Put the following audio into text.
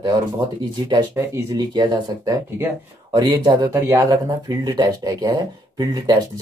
है और बहुत इजी टेस्ट है, इजीली किया जा सकता है, ठीक है। और ये ज्यादातर याद रखना फील्ड टेस्ट है, क्या है, फील्ड टेस्ट।